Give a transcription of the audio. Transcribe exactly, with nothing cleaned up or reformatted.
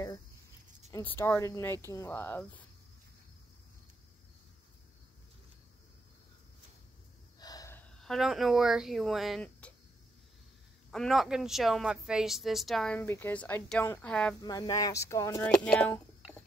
And started making love. I don't know where he went. I'm not gonna show my face this time because I don't have my mask on right now.